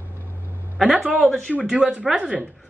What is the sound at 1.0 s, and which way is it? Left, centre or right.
Speech, right.